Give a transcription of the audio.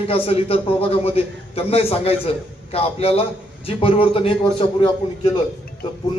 असेल इतर प्रभागामध्ये, त्यांनाही सांगायचं का आपल्याला जी परिवर्तन एक वर्षापूर्वी आपण केलं तर पुन्हा.